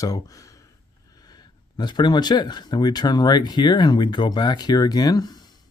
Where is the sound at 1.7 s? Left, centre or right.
Left.